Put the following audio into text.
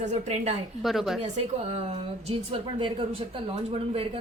जो ट्रेंड आहे, तुम्ही असंही जीन्सवर पण वेअर करू शकता, लॉन्ज म्हणून वेअर.